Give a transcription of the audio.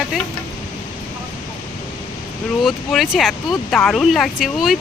রোদ পড়েছে, এত দারুণ লাগছে। ওই।